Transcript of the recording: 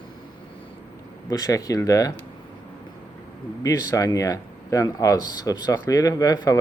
Bu şəkildə 1 saniyədən az sıxıb saxlayırıq və.